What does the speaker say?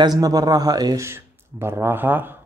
البلازما براها إيش؟ براها.